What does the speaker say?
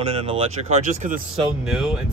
Owning an electric car just because it's so new and